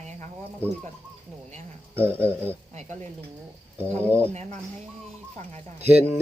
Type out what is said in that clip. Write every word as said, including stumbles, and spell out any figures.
ไงคะเพราะว่ามาคุยกับหนูเนี่ยค่ะ เออเออเออ ใหม่ก็เลยรู้ อ๋อ เขาเป็นคนแนะนำให้ให้ฟังอาจารย์ เทน